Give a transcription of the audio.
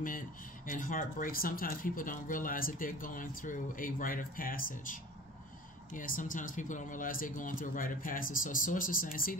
And heartbreak. Sometimes people don't realize that they're going through a rite of passage. Yeah, sometimes people don't realize they're going through a rite of passage. So Source is saying, see,